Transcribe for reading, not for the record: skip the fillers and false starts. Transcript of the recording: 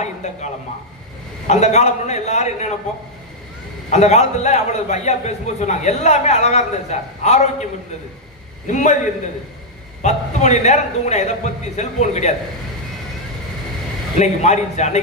இந்த காலமா? அந்த காலம்னு எல்லாரும் என்ன நினைப்போம்? அந்த காலத்துல அவ்வளவு ஐயா பேசும்போது சொன்னாங்க, எல்லாமே அழகா இருந்தது சார், ஆரோக்கியம் இருந்தது, நிம்மதி இருந்தது. 10 மணி நேரம் தூங்கின, எதை பத்தி செல்போன் கிடையாது. இன்னைக்கு மாறிடுச்சு. அன்னைக்கு.